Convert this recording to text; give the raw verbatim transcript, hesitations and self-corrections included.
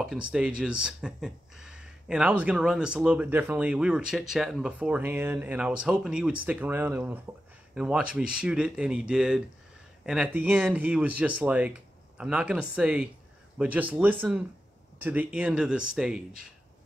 Walking stages. And I was gonna run this a little bit differently. We were chit-chatting beforehand, and I was hoping he would stick around and, and watch me shoot it, and he did. And at the end, he was just like, I'm not gonna say, but just listen to the end of the stage.